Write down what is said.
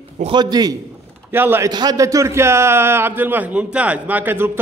وخد دي. يلا أتحدى تركيا يا عبد المحسن. ممتاز، معك.